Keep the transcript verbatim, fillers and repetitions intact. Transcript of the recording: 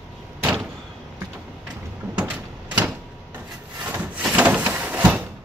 (no speech)